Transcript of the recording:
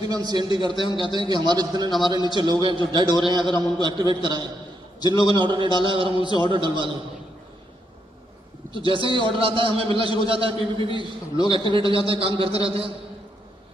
में हम CNT करते हैं, हम कहते हैं कि हमारे जितने हमारे नीचे लोग हैं जो डेड हो रहे हैं, अगर हम उनको एक्टिवेट कराएं, जिन लोगों ने ऑर्डर नहीं डाला है अगर हम उनसे ऑर्डर डलवा लें, तो जैसे ही ऑर्डर आता है हमें मिलना शुरू हो जाता है, PPPP, लोग एक्टिवेट हो जाते हैं, काम करते रहते हैं।